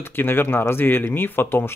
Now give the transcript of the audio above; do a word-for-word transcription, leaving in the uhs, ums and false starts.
Все-таки, наверное, развеяли миф о том,